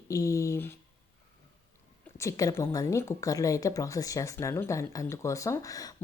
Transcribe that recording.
ఈ చక్కెర పొంగల్ని కుక్కర్లో అయితే ప్రాసెస్ చేస్తున్నాను. అందుకోసం.